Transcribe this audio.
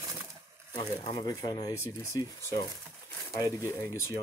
Okay, I'm a big fan of AC/DC, so I had to get Angus Young.